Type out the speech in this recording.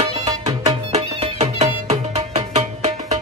(no speech)